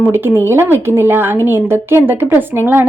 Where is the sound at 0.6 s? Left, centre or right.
Right.